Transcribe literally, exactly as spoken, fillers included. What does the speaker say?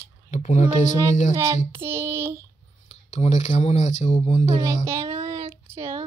পোনা স্টেশনে যাচ্ছি। তোমরা কেমন আছো ও বন্ধুরা? কেমন আছো?